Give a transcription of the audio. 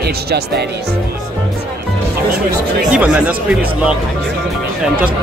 It's just that easy. Even when the screen is locked and just